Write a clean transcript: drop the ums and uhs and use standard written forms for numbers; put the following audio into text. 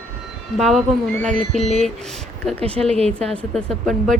बाबा पण म्हणू लागले, पिल्ले कशाला घ्यायचं असं तसं, पण बट.